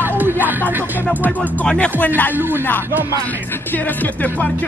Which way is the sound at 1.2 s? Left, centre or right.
Left.